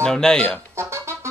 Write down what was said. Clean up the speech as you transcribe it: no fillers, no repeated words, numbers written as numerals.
No, nee.